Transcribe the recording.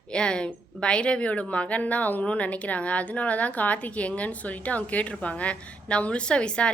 பைரவியோட மகன் தான் அவங்களும் நினைக்கிறாங்க. அதனால தான் கார்த்திக் எங்கன்னு சொல்லிட்டு அவங்க கேட்டிருப்பாங்க. நான் முழுசாக.